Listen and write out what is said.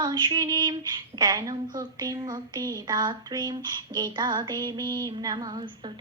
নাশিনীं জ্ঞাनं ভুক্তিं মুক্তিদাত্রীं গীতা দেবীं নমস্তুতে।